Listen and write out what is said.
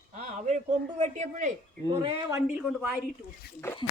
ആ, അവര് കൊമ്പ് വെട്ടിയപ്പോഴേ കൊറേ വണ്ടിയിൽ കൊണ്ട് വാരിയിട്ട് കൊടുത്തു.